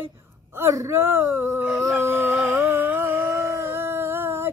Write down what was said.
Aray!